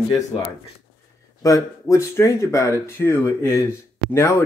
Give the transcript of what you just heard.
Dislikes. But what's strange about it too is nowadays.